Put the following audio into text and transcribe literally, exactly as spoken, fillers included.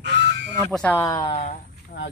Ito naman po sa uh,